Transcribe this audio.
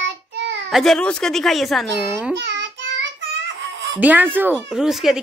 अच्छा रूस के दिखाइए सानू, ध्यानसु रूस के।